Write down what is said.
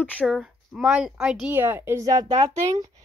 Future, my idea is that that thing